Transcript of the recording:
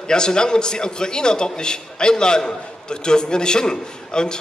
Ja, solange uns die Ukrainer dort nicht einladen, dürfen wir nicht hin. Und